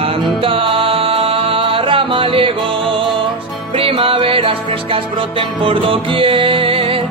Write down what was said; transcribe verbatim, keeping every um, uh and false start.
Canta, Ramaliegos, primaveras frescas broten por doquier.